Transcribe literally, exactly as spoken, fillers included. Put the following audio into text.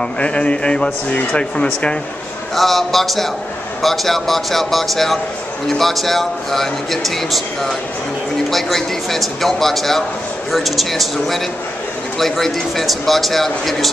Um, any, any lessons you can take from this game? Uh, box out. Box out, box out, box out. When you box out uh, and you get teams, uh, when, when you play great defense and don't box out, you hurt your chances of winning. When you play great defense and box out, you give yourself